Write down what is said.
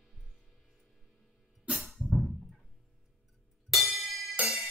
(no speech)